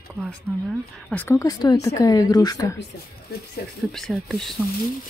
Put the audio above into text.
Классно, да? А сколько стоит такая игрушка? 150 тысяч сом, видите?